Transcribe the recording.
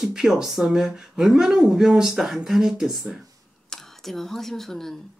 깊이 없으면 얼마나 우병우 씨도 한탄했겠어요. 하지만 황심소는.